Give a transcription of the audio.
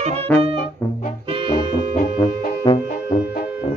(no speech)